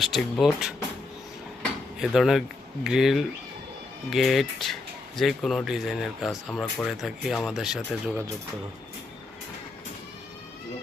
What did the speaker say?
Plastic board, এ ধরনের grill gate, যে কোনো ডিজাইনের কাজ আমরা করে থাকি। আমাদের সাথে যোগাযোগ করুন।